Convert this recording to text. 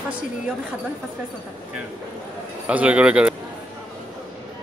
שלי יום אחד לא נפספס אותה. כן. אז רגע, רגע.